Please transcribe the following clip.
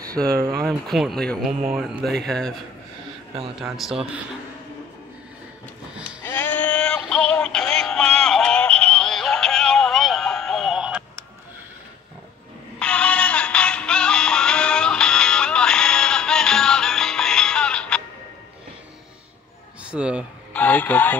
So I'm currently at Walmart and they have Valentine's stuff. Yeah, I'm gonna take my horse to the old town road, boy. It's the wake up.